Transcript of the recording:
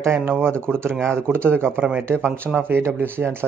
என்னவோ அது கொடுத்துருங்க. அது கொடுத்ததுக்கு அப்புறமேட்டு function of AWC and.